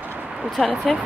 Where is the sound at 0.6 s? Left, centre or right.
Centre.